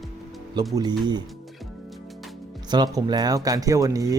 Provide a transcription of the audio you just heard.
ลพบุรี สำหรับผมแล้วการเที่ยววันนี้